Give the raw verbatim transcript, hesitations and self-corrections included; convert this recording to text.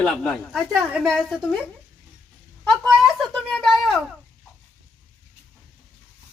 লাভ নাই। আচ্ছা, এমে আছো তুমি? ও কই আছো তুমি? এমে আয়ো।